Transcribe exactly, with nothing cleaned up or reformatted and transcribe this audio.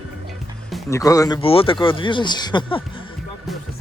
Ніколи не було такого двіжа, чи що?